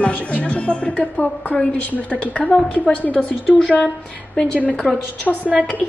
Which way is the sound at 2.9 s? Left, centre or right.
Left.